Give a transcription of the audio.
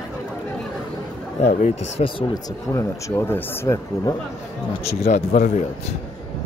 Evo vidite, sve su ulice pune, znači ovde je sve puno, znači grad vrvi od